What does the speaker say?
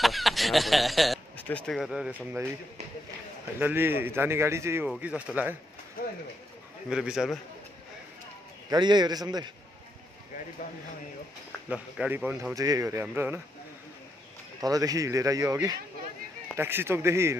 यस्तै यस्तै गरेर रेशम दाई फाइनल्ली जाने गाडी चाहिँ यो हो कि जस्तो लाग्यो मेरो विचारमा। गाडी यही हो रेशम दाई? ल गाडी पाउने ठाउँ चाहिँ यही हो अरे हाम्रो होइन। तलदेखि हिँडेर यो अघि ट्याक्सी चोकदेखि।